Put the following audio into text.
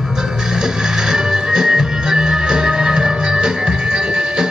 (no speech)